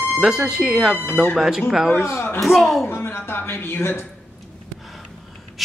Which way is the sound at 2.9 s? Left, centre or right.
Left.